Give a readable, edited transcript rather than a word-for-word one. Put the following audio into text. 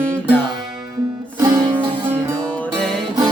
La, si, si, si, do, re, do.